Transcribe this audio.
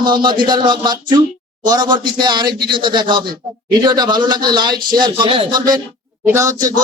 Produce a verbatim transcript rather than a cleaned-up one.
মোহাম্মদ দিদারুল হক বাচ্চু। পরবর্তীতে আরেক ভিডিওতে দেখা হবে। ভিডিওটা ভালো লাগলে like, share, comment করবেন। এটা হচ্ছে।